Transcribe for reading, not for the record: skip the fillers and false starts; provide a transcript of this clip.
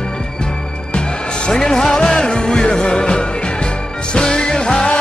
Singing hallelujah, singing.